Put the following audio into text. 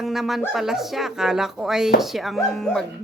Naman pala siya. Akala ko ay siya ang mag.